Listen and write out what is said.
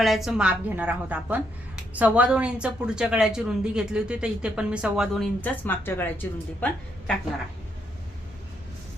गळ्याचं माप घेणार आहोत आपण. 2.25 इंच पुढच्या गळ्याची रुंदी घेतली होती, तर इथे पण मी 2.25 इंचच मागच्या गळ्याची रुंदी पण टाकणार आहे.